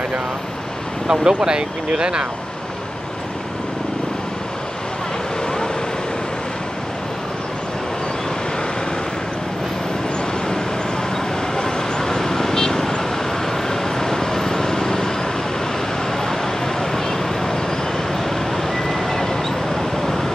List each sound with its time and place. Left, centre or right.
1.0 s speech: right
11.5 s vehicle: centre